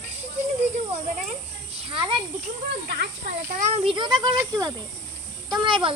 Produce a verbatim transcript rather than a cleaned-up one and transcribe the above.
জন্য ভিডিও করবে? দেখেন, সারা দিকে পুরো গাছপালা, তাহলে আমি ভিডিওটা করবো কিভাবে, তোমরাই বলো।